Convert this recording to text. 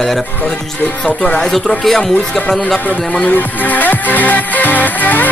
Galera, por causa de direitos autorais, eu troquei a música pra não dar problema no YouTube.